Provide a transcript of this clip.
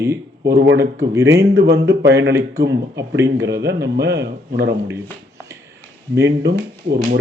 ஒருவனுக்கு விரைந்து வந்து பயனளிக்கும் அப்படிங்கிறத நம்ம உணர முடியுது. மீண்டும் ஒரு முறை.